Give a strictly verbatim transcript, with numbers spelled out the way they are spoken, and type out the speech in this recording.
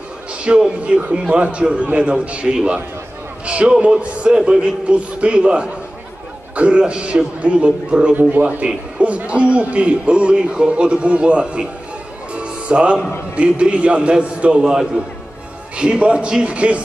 Чом їх матір не навчила, чом от себе відпустила, краще б було б пробувати, вкупі лихо одбувати. Сам біди я не здолаю, хіба тільки.